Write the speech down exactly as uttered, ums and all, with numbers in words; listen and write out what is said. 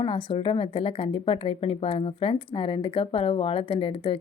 நான் சொல்கிற மெத்தடில் கண்டிப்பாக ட்ரை பண்ணி பாருங்கள் ஃப்ரெண்ட்ஸ். நான் ரெண்டு கப் அளவு வாழைத்தண்டு எடுத்து.